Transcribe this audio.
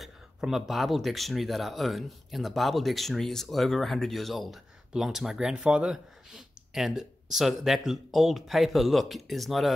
From a Bible dictionary that I own, and the Bible dictionary is over 100 years old, belonged to my grandfather, and so that old paper look is not